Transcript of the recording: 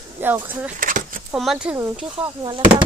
เดี๋ยว ผมมาถึงที่คอกวัวแล้วครับ